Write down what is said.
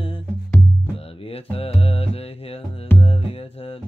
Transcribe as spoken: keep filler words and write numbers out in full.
በቤተልሔም በቤተ።